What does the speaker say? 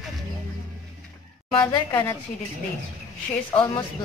Mother cannot see these days. She is almost blind.